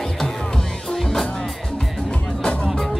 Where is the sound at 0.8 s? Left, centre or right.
Centre.